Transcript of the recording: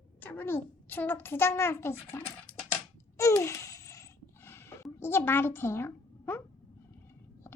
저번에 중복 2장 나왔을 때 진짜 이게 말이 돼요? 어?